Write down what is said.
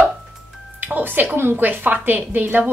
O se comunque fate dei lavori.